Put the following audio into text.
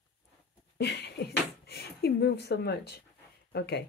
He moves so much. Okay.